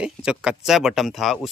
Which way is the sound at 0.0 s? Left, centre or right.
Centre.